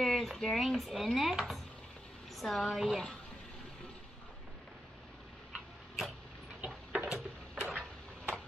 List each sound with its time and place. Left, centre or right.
0.0 s a woman's voice: centre
6.6 s tick-tock: centre
7.1 s a sound: centre